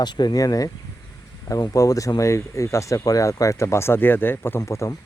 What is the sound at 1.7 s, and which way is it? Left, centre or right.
Speech, left.